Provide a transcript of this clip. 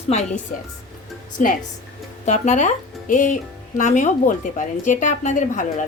Smiley snacks. তো আপনারা এই নামেও বলতে পারেন, যেটা আপনাদের ভালো লাগে।